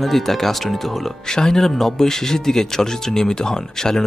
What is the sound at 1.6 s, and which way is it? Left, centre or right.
Speech, centre.